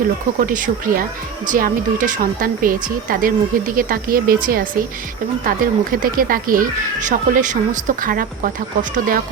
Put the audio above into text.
লক্ষ কোটি শুক্রিয়া যে আমি দুইটা সন্তান পেয়েছি, তাদের মুখের দিকে তাকিয়ে বেঁচে আছি এবং তাদের মুখের দিকে তাকিয়েই সকলের সমস্ত খারাপ কথা, কষ্ট দেওয়া।